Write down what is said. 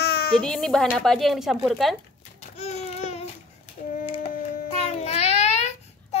Jadi ini bahan apa aja yang dicampurkan? Tanah.